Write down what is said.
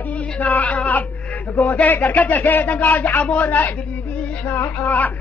Gozê derkete sê denga ji Emo re dilîlîna.